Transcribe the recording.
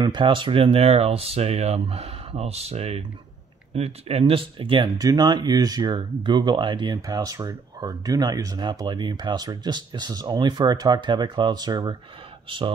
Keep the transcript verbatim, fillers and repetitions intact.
And password in there, I'll say, um, I'll say, and, it, and this, again, do not use your Google I D and password, or do not use an Apple I D and password. Just, this is only for our TalkTablet Cloud server. So.